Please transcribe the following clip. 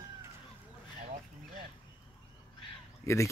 ये देखिए।